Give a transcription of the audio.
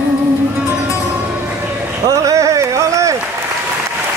¡Ole, ole!